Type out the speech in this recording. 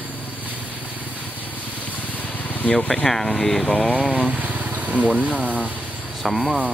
Nhiều khách hàng thì có muốn sắm.